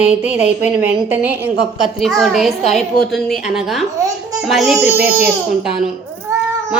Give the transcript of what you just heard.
అయితే ఇది అయిపోయిన వెంటనే ఇంకొక 3-4 డేస్ అయిపోతుంది అనగా మళ్ళీ ప్రిపేర్ చేసుకుంటాను. మా.